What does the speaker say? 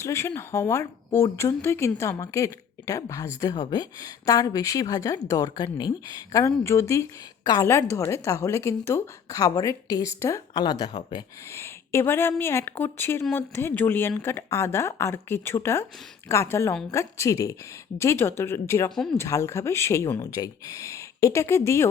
Translation হওয়ার পর্যন্তই কিন্তু আমাকে এটা ভাজতে হবে, তার বেশি ভাজার দরকার নেই, কারণ যদি কালার ধরে তাহলে কিন্তু খাবারের টেস্টটা আলাদা হবে। এবারে আমি অ্যাড করছি এর মধ্যে জুলিয়ান কাট আদা আর কিছুটা কাঁচা লঙ্কা চিড়ে, যে যত যেরকম ঝাল খাবে সেই অনুযায়ী। এটাকে দিয়েও।